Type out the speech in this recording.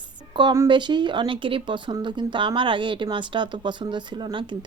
কম বেশি অনেকেরই পছন্দ, কিন্তু আমার আগে এটি মাছটা অত পছন্দ ছিল না, কিন্তু।